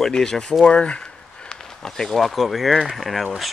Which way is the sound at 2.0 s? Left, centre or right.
Centre.